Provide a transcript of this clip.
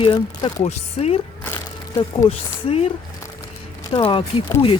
Також сир, також сир. Так, і курячий.